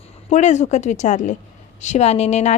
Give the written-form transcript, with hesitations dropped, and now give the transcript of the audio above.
पुढे झुकत विचारले. शिवानीने.